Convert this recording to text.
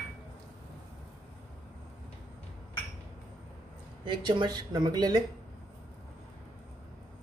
1 चम्मच नमक ले लें।